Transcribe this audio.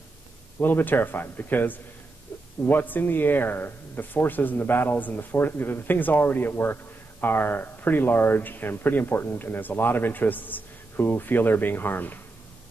A little bit terrified, because what's in the air, the forces and the battles and the things already at work are pretty large and pretty important, and there's a lot of interests who feel they're being harmed.